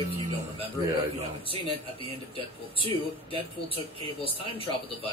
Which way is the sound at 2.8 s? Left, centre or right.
Centre.